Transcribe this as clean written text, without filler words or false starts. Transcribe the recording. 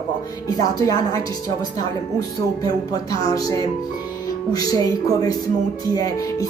I zato ja najčešće ovo stavljam u supe, u potaže, u šejkove, smutije i